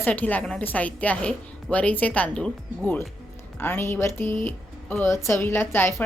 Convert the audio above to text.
त्यासाठी लागणारे साहित्य आहे वरईचे तांदूळ, गूळ आणि वरती चवीला जायफळ.